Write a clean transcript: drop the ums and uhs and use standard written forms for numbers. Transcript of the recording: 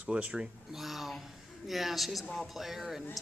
School history. Wow. Yeah, she's a ball player, and.